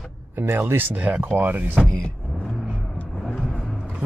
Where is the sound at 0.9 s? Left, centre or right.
Right.